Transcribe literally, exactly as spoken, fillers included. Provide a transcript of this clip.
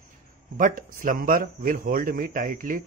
But slumber will hold me tightly.